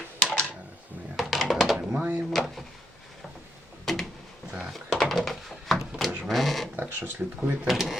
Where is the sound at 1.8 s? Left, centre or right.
Right.